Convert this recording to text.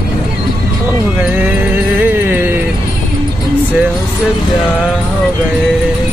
हो गए, तुमसे हमसे प्यार हो गए।